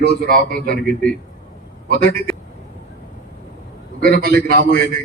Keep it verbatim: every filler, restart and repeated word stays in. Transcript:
రోజు రావడం జరిగింది. మొదటి దుగ్గనపల్లి గ్రామం ఏదైతే.